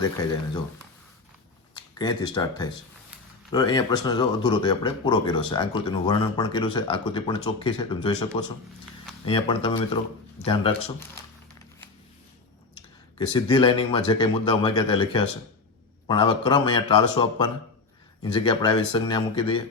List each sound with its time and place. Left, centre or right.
0.0 s speech: centre
2.0 s speech: centre
13.1 s speech: centre